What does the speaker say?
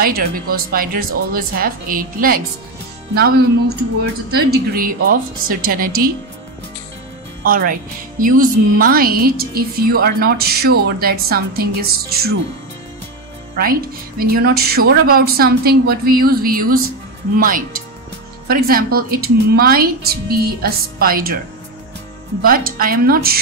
Because spiders always have 8 legs. Now we will move towards the third degree of certainty. Alright, use might if you are not sure that something is true, right? When you're not sure about something, what we use? We use might. For example, it might be a spider, but I am not